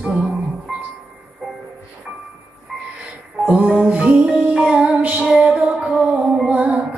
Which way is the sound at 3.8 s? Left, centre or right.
Right.